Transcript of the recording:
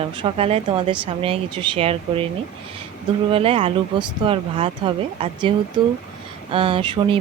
সকালে তোমাদের সামনে কিছু শেয়ার করিনি। দুপুরবেলায় আলু পোস্ত আর ভাত হবে। আর যেহেতু শনি।